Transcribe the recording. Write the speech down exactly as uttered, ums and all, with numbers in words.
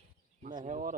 না হ্যাঁ।